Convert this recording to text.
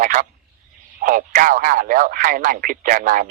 นะครับ 695 แล้วให้นั่งพิจารณา